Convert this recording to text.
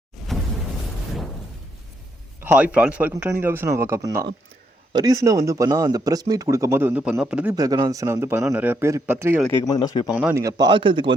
Hi friends, welcome training office. நான் பார்க்க அப்படின்னா ரீசனாக வந்து பண்ணால் அந்த ப்ரெஸ் மீட் கொடுக்கும்போது வந்து பண்ணால் பிரதீப் ரங்கநாதனை வந்து பண்ணால் நிறைய பேர் பத்திரிகைகள் கேட்கும்போது என்ன சொல்லியிருப்பாங்கன்னா, நீங்கள் பார்க்கறதுக்கு.